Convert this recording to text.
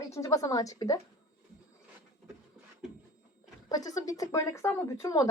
İkinci basamağı açık bir de. Paçası bir tık böyle kısa ama bütün model.